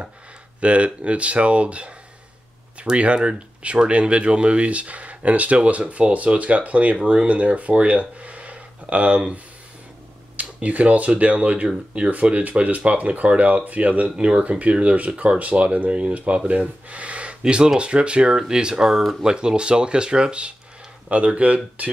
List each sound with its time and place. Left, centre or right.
0.6 s speech: right
14.1 s speech: centre
14.4 s speech: right; by 19.3 s centre
19.3 s speech: centre